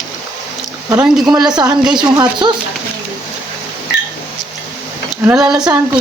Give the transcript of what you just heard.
Parang hindi ko malasahan, guys, yung hot sauce. Ang nalalasahan ko.